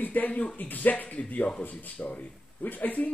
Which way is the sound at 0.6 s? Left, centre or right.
Left.